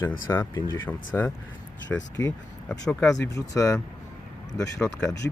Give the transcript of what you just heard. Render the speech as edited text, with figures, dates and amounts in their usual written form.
Jensa 50C, czeski, a przy okazji wrzucę do środka.